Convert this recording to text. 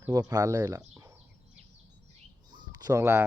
ถือว่าผ่านเลยล่ะ ช่วงล่าง